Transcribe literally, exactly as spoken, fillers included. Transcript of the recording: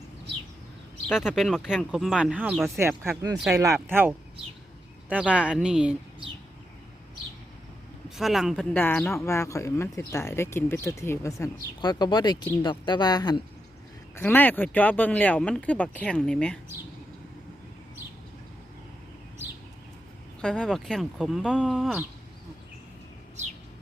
แต่ถ้าเป็นหมักแข้งขมบ้านเฮาบ่แซ่บคักนั่นใส่ลาบเท่า แต่ว่าอันนี้ ฝรั่งเพันดาเนาะว่าข่อยมันสิตายได้กินไปตัวทีว่าซั่นข่อยก็บ่ได้กินดอกแต่ว่าหั่น ข้างในข่อยจ่อเบิ่งแล้วมันคือบักแข้งนี่แหม ข่อยว่าบักแข้งขมบ่